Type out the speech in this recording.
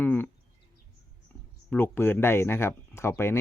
ลูกปืนได้นะครับ เข้าไปใน